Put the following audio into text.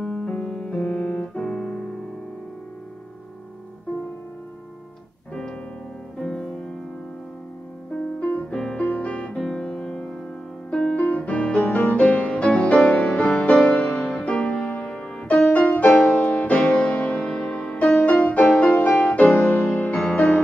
(no speech)